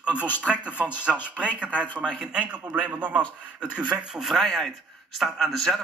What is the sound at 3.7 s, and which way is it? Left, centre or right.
Speech, centre.